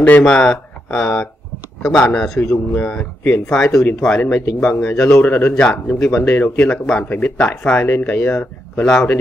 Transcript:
Đề mà các bạn sử dụng chuyển file từ điện thoại lên máy tính bằng Zalo rất là đơn giản, nhưng cái vấn đề đầu tiên là các bạn phải biết tải file lên cái cloud trên.